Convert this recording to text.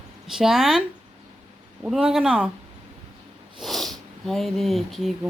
শান, উঠো না কেন? হাই রে, কি।